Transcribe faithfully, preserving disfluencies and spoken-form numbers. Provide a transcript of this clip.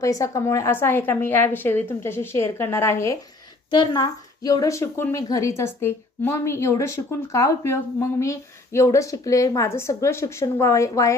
पैसा कमवणे असा आहे का, मी याविषयी तुमच्याशी शेअर करणार आहे. तर ना एवढं शिकून मी घरीच असते, मग मी एवढं शिकून का उपयोग? मग मी एवढं शिकले, माझं सगळं शिक्षण वाया वाया.